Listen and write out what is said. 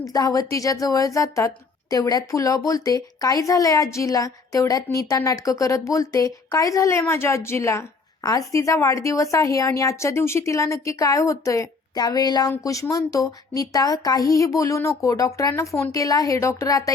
धावत तिच्या जवळ जातात. तेवढ्यात फुलं बोलते, काय झालंय आजीला? तेवढ्यात नीता नाटकं करत बोलते, काय झालंय माझ्या आजीला? आज तिचा वाढदिवस आहे आणि आजच्या दिवशी तिला नक्की काय होतंय? त्यावेळेला अंकुश म्हणतो, नीता, काहीही बोलू नको, डॉक्टरांना फोन केला आहे, डॉक्टर आता.